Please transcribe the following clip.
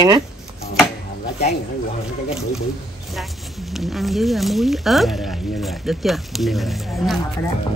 Á. Mình ăn với muối ớt. Được chưa?